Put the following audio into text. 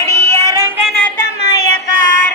ರಂಗನ ತಮ್ಮಯ್ಯ.